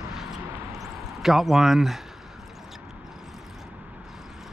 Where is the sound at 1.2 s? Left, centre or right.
Centre.